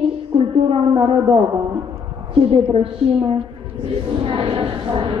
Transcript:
Z kulturą narodową. Ciebie prosimy. Wysłuchaj nas, Panie.